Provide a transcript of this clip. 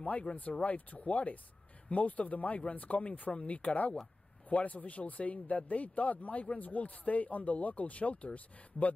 Migrants arrived to Juarez, most of the migrants coming from Nicaragua. Juarez officials saying that they thought migrants would stay on the local shelters, but